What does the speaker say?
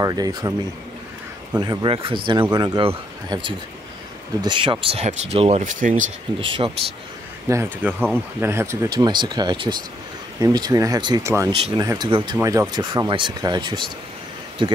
Day for me. I'm gonna have breakfast, then I'm gonna go. I have to do the shops. I have to do a lot of things in the shops. Then I have to go home. Then I have to go to my psychiatrist. In between, I have to eat lunch. Then I have to go to my doctor from my psychiatrist to get.